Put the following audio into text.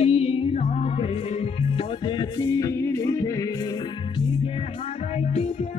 রবে মজে তীরে কি যে হারাই কি যে।